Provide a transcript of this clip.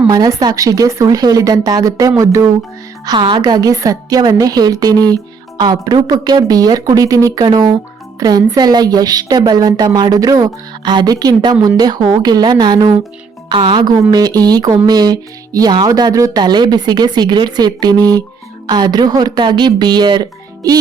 ಮನಸ್ಸಾಕ್ಷಿಗೆ ಸುಳ್ಳು ಹೇಳಿದಂತಾಗುತ್ತೆ ಮುದ್ದು. ಹಾಗಾಗಿ ಸತ್ಯವನ್ನೇ ಹೇಳ್ತೀನಿ. ಅಪರೂಪಕ್ಕೆ ಬಿಯರ್ ಕುಡಿತೀನಿ ಕಣೋ. ಫ್ರೆಂಡ್ಸ್ ಎಲ್ಲ ಎಷ್ಟೇ ಬಲವಂತ ಮಾಡಿದ್ರು ಅದಕ್ಕಿಂತ ಮುಂದೆ ಹೋಗಿಲ್ಲ ನಾನು. ಆಗೊಮ್ಮೆ ಈಗೊಮ್ಮೆ ಯಾವ್ದಾದ್ರೂ ತಲೆ ಬಿಸಿಗೆ ಸಿಗರೇಟ್ ಸೇದ್ತೀನಿ. ಅದ್ರ ಹೊರತಾಗಿ ಬಿಯರ್ ಈ.